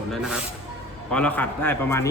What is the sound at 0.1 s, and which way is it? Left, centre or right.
A man's voice, centre.